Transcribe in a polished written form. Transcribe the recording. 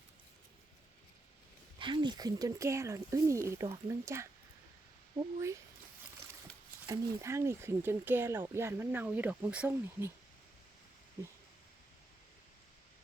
ทางนี้ขึ้นจนแก่แล้ว เอ้ย นี่อีกดอกหนึ่งจ้ะ โอ้ย อันนี้ทางนี้ขึ้นจนแก่แล้ว ย่านมันเน่าอยู่ดอก เบิ่งทรงนี่ นี่ นี่